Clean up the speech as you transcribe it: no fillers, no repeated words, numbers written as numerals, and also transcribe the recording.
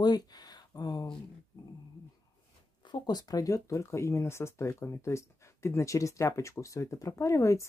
Фокус пройдет только именно со стойками. То есть видно, через тряпочку все это пропаривается.